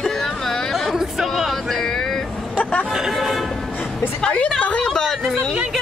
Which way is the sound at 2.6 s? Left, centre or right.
Left.